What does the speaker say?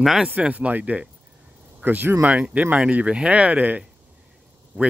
Nonsense like that. Because they might even have that where